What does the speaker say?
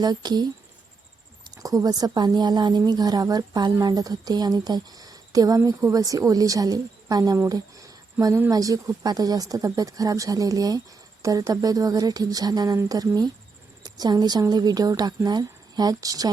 की खूप असं पाणी आलं आणि मी घरावर पाल मांडत होते आणि तेव्हा मी खूप अशी ओली झाली पाण्यामुळे, म्हणून माझी खूप आता जास्त तब्येत खराब झालेली आहे. तर तब्येत वगैरे ठीक झाल्यानंतर मी चांगले चांगले व्हिडिओ टाकणार ह्याच.